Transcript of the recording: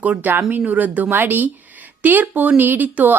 Court ಜಾಮೀನು ರದ್ದು ಮಾಡಿ ತೀರ್ಪು ನೀಡಿತ್ತು.